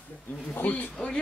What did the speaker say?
Une croûte. Oui, au lieu